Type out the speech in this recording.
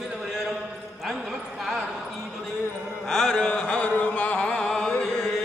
Har Har Mahadev.